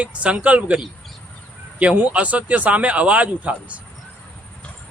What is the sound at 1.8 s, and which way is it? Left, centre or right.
Speech, right.